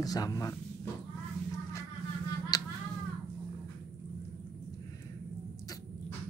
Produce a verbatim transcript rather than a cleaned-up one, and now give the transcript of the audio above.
Sama.